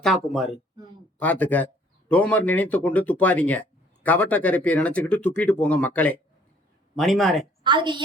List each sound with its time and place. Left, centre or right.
0.0 s speech: centre
7.6 s a woman's voice: centre